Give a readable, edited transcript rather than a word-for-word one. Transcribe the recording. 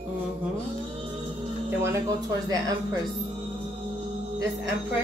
They want to go towards their Empress. This Empress.